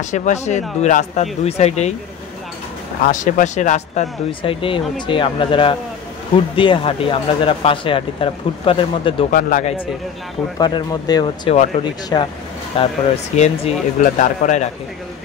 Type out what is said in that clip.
আশেপাশে দুই রাস্তার দুই সাইডেই, আশেপাশে রাস্তার দুই সাইডেই হচ্ছে আমরা যারা ফুট দিয়ে হাঁটি, আমরা যারা পাশে হাঁটি, তারা ফুটপাতের মধ্যে দোকান লাগাইছে। ফুটপাতের মধ্যে হচ্ছে অটোরিকশা, তারপরে সিএনজি এগুলো দাঁড় করায় রাখে।